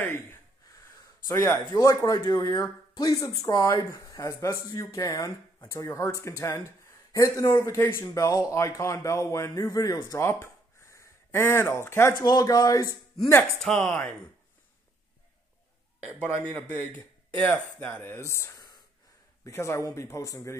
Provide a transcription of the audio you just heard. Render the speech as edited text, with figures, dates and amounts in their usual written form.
So yeah, if you like what I do here, please subscribe as best as you can until your heart's content. Hit the notification bell, icon bell, when new videos drop. And I'll catch you all guys next time. But I mean a big if, that is. Because I won't be posting videos.